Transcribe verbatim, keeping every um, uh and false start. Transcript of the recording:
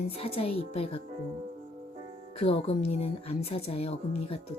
사자의 이빨 같고 그 어금니는 암사자의 어금니 같도다.